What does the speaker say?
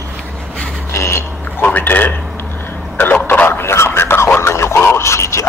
Ci comité électoral bi nga xam ne taxawal nañu ko fii ci.